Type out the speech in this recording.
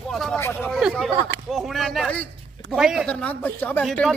ओ हुन इन्नै भाई, बहुत खतरनाक बच्चा वेस्ट।